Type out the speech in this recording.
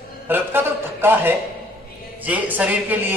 रक्त का जो थक्का है ये शरीर के लिए।